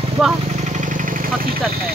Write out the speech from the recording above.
वह हकीकत है।